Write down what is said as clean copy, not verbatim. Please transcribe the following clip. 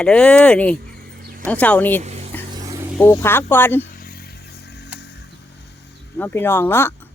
เด้อนี่ ทั้งเช้านี่ ปลูกผักก่อน เนาะพี่น้องเนาะ